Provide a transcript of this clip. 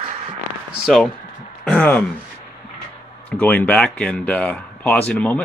So, going back and pausing a moment.